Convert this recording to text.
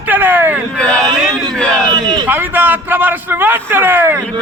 వెంటనే, కవిత అక్రమ అరెస్టు వెంటనే.